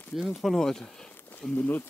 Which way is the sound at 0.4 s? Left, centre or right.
Centre.